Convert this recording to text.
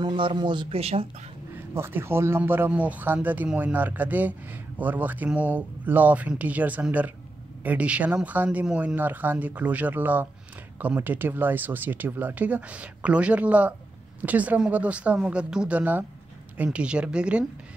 قانونا ره مو از پیش وقتی whole number مو خوانده دی، مو اینار کده، اور وقتی مو law of integers under addition هم خواندی، مو اینار خواندی، closure law، commutative law، associative law. ٹھیک ہے؟ Closure law چیز را موگه دوستا؟ موگه دو دنه integer بگیرین.